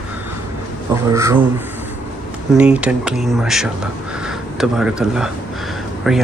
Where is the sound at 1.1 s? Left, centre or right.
Centre.